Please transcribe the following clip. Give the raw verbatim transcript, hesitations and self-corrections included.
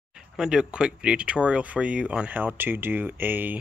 I'm going to do a quick video tutorial for you on how to do a